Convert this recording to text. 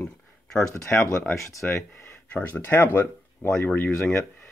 Charge the tablet, I should say. Charge the tablet while you were using it.